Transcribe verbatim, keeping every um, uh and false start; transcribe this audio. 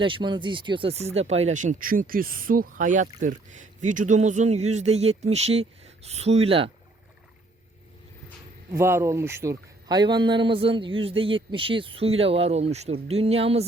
Paylaşmanızı istiyorsa siz de paylaşın. Çünkü su hayattır. Vücudumuzun yüzde yetmişi suyla var olmuştur. Hayvanlarımızın yüzde yetmişi suyla var olmuştur. Dünyamızın